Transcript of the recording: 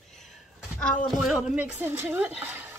Olive oil to mix into it.